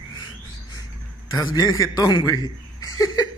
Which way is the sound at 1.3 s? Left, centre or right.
Centre.